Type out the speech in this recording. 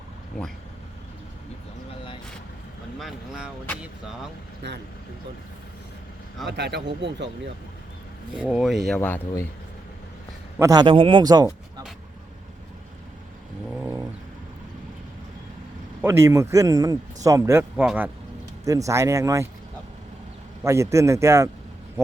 โอ้ย 22 วันอะไร วันมั่นของเราวันที่ 22 นั่น เป็นต้น เอา มาถ่าแต่ 6 โมงเช้านี่ครับ โอ้ย อย่าว่าเถอะเว้ย มาถ่าแต่ 6 โมงเช้า ครับ โอ้ พอดีมื้อคืนมันซ้อมเดิก พ่อก็ตื่นสายแหน่จักหน่อย ครับ ว่าสิตื่นตั้งแต่